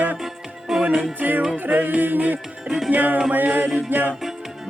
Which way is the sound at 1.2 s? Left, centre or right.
Right.